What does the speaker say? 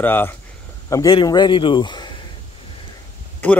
I'm getting ready to put